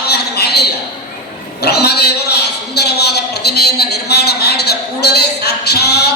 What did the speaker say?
ಆವಾಹನೆ ಮಾಡಲಿಲ್ಲ. ಬ್ರಹ್ಮದೇವರು ಆ ಸುಂದರವಾದ ಪ್ರತಿಮೆಯನ್ನು ನಿರ್ಮಾಣ ಮಾಡಿದ ಕೂಡಲೇ ಸಾಕ್ಷಾತ್.